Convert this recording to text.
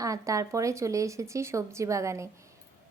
আর তারপরে চলে এসেছি সবজি বাগানে।